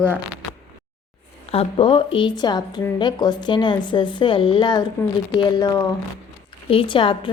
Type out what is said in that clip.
അപ്പോൾ ഈ ചാപ്റ്ററിന്റെ question answers എല്ലാവർക്കും കിട്ടിയല്ലോ. ഈ ചാപ്റ്റർ.